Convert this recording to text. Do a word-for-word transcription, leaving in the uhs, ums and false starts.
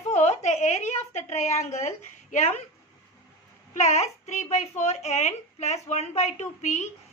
Therefore, the area of the triangle M plus three by four N plus one by two P.